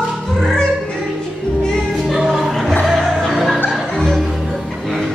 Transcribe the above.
Breakage in the